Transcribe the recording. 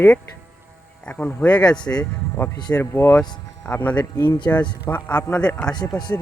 এখন হয়ে গেছে অফিসের বস, আপনাদের ইনচার্জ বা আপনাদের আশেপাশের।